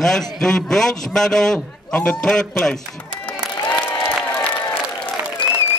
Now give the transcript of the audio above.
Has the bronze medal on the third place.